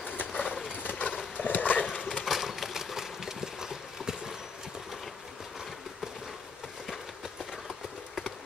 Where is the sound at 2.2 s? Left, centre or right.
Centre.